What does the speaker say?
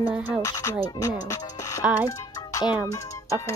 The house right now. I am a